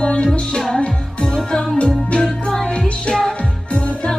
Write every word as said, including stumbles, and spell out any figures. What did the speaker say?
Puas tau mus pw koj ib sab, puas tau.